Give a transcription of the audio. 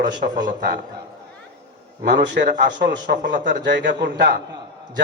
সফলতা। মানুষের আসল সফলতার জায়গা কোনটা?